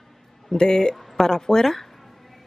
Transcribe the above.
De para afuera.